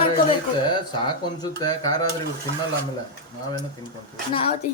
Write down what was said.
ಮಾಡ್ಕೋಬೇಕು. ಇರುತ್ತೆ, ಸಾಕು ಅನ್ಸುತ್ತೆ. ಖಾರ ಆದ್ರೆ ಇವ್ರು ತಿನ್ನಲ್ಲ, ಆಮೇಲೆ ನಾವೇನೋ ತಿನ್ಕೊಂತೀವಿ. ನಾವು.